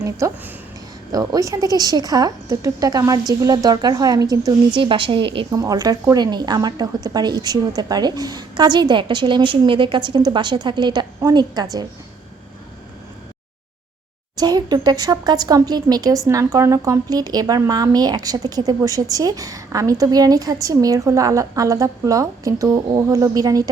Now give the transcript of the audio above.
তো তো ওইখান থেকে শেখা। তো টুকটাক আমার যেগুলো দরকার হয় আমি কিন্তু নিজেই বাসায় এরকম অল্টার করে নিই। আমারটা হতে পারে, ইপসির হতে পারে, কাজেই দেয়। একটা সেলাই মেশিন মেয়েদের কাছে কিন্তু বাসায় থাকলে এটা অনেক কাজের। যাই হোক, টুকটাক সব কাজ কমপ্লিট, মেয়েকেও স্নান করানো কমপ্লিট। এবার মা মেয়ে একসাথে খেতে বসেছি। আমি তো বিরিয়ানি খাচ্ছি, মেয়ের হলো আলাদা পোলাও, কিন্তু ও হলো বিরিয়ানিটা।